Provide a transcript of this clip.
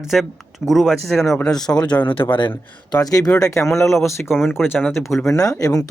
WhatsApp group আছে, সেখানে আপনারা সকলে জয়েন হতে পারেন। তো আজকে এই ভিডিওটা কেমন লাগলো অবশ্যই কমেন্ট করে জানাতে ভুলবেন না এবং।